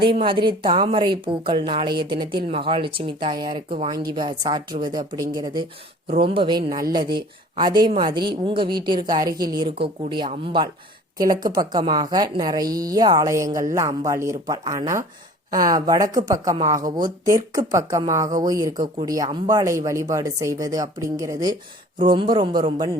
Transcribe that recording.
அதே மாதிரி தாமரை பூக்கள் நாளைய தினத்தில் மகாலட்சுமி தாயாருக்கு வாங்கி சாற்றுவது அப்படிங்கிறது ரொம்பவே நல்லது. அதே மாதிரி உங்கள் வீட்டிற்கு அருகில் இருக்கக்கூடிய அம்பாள், கிழக்கு பக்கமாக நிறைய ஆலயங்கள்ல அம்பாள் இருப்பாள். ஆனால் வடக்கு பக்கமாகவோ தெற்கு பக்கமாகவோ இருக்கக்கூடிய அம்பாளை வழிபாடு செய்வது அப்படிங்கிறது ரொம்ப ரொம்ப ரொம்ப.